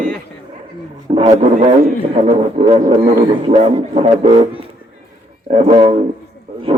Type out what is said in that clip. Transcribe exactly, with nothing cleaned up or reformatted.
বাহাদুর ভাই, এখানে উপস্থিত আছেন নুরুল ইসলাম সাদেক এবং।